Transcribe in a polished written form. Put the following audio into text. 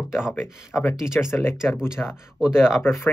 করতে হবে। আপনার টিচার্সের লেকচার বোঝা, ওদের আপনার।